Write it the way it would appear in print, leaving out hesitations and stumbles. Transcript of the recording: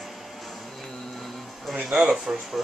I mean, not a first person.